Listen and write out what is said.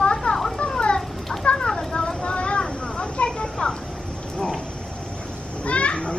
頭がざわざわやな。あ、来た来た。うん。